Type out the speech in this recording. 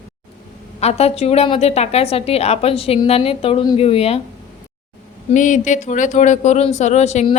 आता चिवड्यामध्ये टाकायसाठी आपण शेंगदाणे तळून घेऊया. मी इथे थोडे थोडे करून सर्व शेंगदाणे.